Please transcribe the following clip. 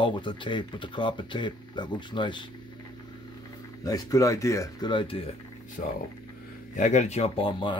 With the tape, with the copper tape. That looks nice. Nice, good idea, good idea. So, yeah, I got to jump on mine.